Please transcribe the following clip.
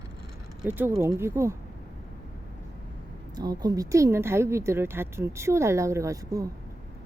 이쪽으로 옮기고 그 밑에 있는 다육이들을 다 좀 치워달라 그래가지고.